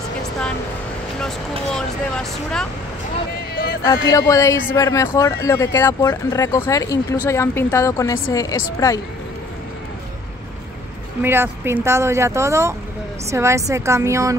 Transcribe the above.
Que están los cubos de basura. Aquí lo podéis ver mejor lo que queda por recoger, incluso ya han pintado con ese spray. Mirad, pintado ya todo. Se va ese camión.